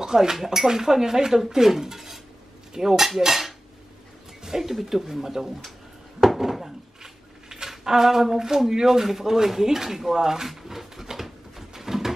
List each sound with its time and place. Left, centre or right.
0.0 s speech: centre
3.2 s cutlery: centre
4.4 s speech: centre
6.2 s a sound: centre
7.7 s speech: centre
10.5 s a sound: centre